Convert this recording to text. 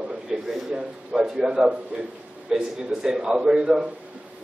Conjugate gradient, but you end up with basically the same algorithm.